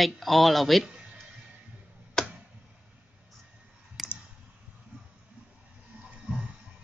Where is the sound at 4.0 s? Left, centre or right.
Centre.